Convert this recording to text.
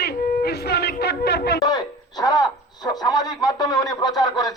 Islamic কট্টরপন্থী। সারা সামাজিক মাধ্যমে উনি প্রচার করেছেন।